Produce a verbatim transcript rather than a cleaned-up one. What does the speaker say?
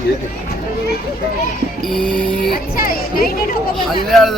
ಈ ಹಲ್ಯಾಳದ.